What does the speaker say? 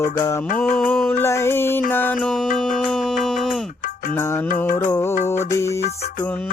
రోగములైనను నన్ను రోధిస్తున్న.